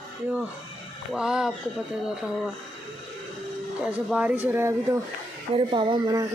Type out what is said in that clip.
यो वहाँ आपको पता चल रहा होगा कैसे बारिश हो रहा है। अभी तो मेरे पापा मना।